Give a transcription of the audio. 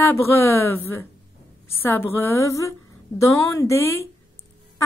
S'abreuvent dans des.